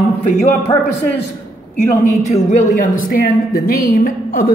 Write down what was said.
For your purposes, you don't need to really understand the name other